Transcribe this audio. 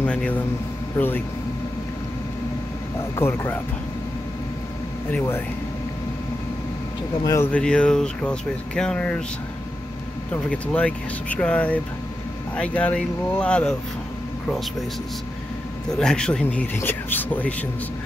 Many of them really go to crap. Anyway, check out my other videos, Crawlspace Encounters. Don't forget to like, subscribe. I got a lot of crawl spaces that actually need encapsulations.